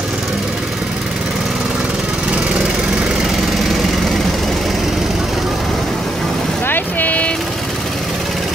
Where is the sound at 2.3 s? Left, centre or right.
Centre.